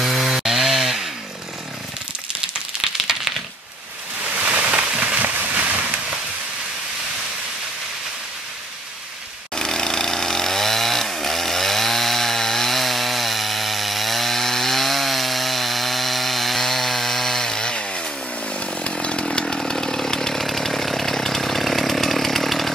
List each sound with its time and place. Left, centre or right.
0.0 s wood: centre
4.4 s a sound: right
9.6 s chainsaw: centre